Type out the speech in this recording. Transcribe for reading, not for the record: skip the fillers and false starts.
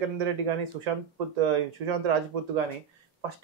వివేకానంద రెడ్డి కానీ సుశాంత్ రాజ్పుత్ కానీ ఫస్ట్.